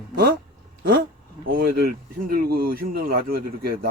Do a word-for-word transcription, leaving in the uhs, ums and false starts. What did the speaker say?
어? 어? 어머니들 힘들고 힘든 와중에도 이렇게.